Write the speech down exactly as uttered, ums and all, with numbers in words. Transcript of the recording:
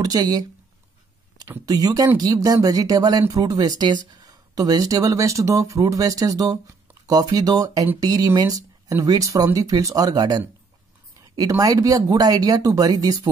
चाहिए। तो you can give them vegetable and fruit wastage, तो vegetable waste दो, fruit wastage दो, coffee दो and tea remains and weeds from the fields or garden. It might be a good idea to bury this food.